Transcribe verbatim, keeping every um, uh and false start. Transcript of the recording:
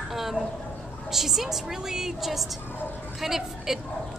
Um, she seems really just kind of it.